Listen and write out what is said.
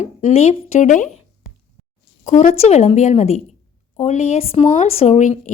Leaf today? കുറച്ച് വിളമ്പിയാൽ മതി. Only a small serving.